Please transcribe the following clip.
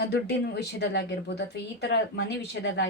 ದುಡ್ಡಿನ ವಿಷಯದಲ್ಲಾಗಿರ್ಬೋದು ಅಥವಾ ಈ ಥರ ಮನೆ ವಿಷಯದಲ್ಲಿ.